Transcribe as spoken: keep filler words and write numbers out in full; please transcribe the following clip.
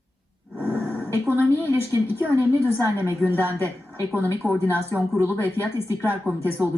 Ekonomiye ilişkin iki önemli düzenleme gündemde. Ekonomi Koordinasyon Kurulu ve Fiyat İstikrar Komitesi.